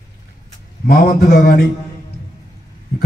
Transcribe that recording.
మా వంతుగా కానీ.